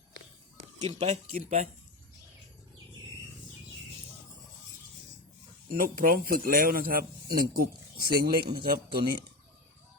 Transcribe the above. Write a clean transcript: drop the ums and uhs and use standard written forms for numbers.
กินไปกินไป นกพร้อมฝึกแล้วนะครับหนึ่งกุกเสียงเล็กนะครับ ตัวนี้